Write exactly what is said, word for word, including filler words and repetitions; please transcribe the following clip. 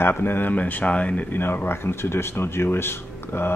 Happening to him and Shine, you know, rocking the traditional Jewish uh,